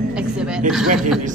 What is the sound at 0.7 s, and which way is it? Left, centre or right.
Speech, centre.